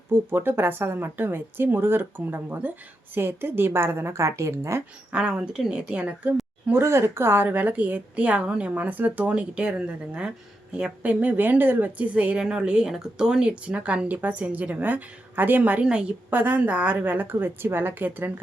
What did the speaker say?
பூ போட்டு பிரசாதம் மட்டும் வச்சு முருகருக்கு கும்பிடும்போது சேர்த்து தீபாராதனை காட்டியிருந்தேன். ஆனால் வந்துட்டு நேற்று எனக்கு முருகருக்கு 6 விளக்கு ஏற்றி ஆகணும்னு என் மனசில் தோணிக்கிட்டே இருந்ததுங்க. எப்பயுமே வேண்டுதல் வச்சு செய்கிறேனோ இல்லையோ, எனக்கு தோணிடுச்சுன்னா கண்டிப்பாக செஞ்சிடுவேன். அதே மாதிரி நான் இப்போ தான் இந்த 6 விளக்கு வச்சு விளக்கு ஏற்றுறேன்னு.